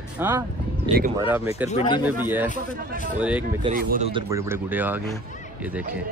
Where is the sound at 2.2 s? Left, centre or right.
Centre.